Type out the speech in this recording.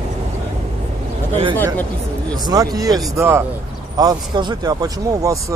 А там знак написан есть. Знак есть, да. А скажите, а почему у вас